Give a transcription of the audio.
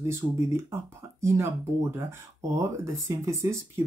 This will be the upper inner border of the symphysis pubis.